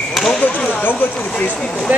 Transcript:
Don't go through the crease.